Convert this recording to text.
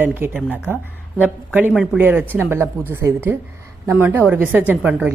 கேட்டோம்னாக்கா, அந்த களிமண் பிள்ளையார் வச்சு நம்ம எல்லாம் பூஜை செய்துட்டு நம்ம வந்துட்டு அவர் விசர்ஜன் பண்ணுறோம்.